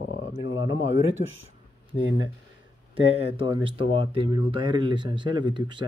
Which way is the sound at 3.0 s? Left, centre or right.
Right.